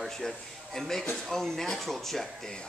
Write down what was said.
Watershed and make its own natural check dam.